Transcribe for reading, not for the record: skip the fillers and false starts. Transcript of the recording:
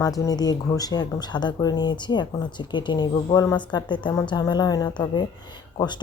মাজুনি দিয়ে ঘষে একদম সাদা করে নিয়েছি। এখন হচ্ছে কেটে নিব। বোয়াল মাছ কাটতে তেমন ঝামেলা হয় না, তবে কষ্ট।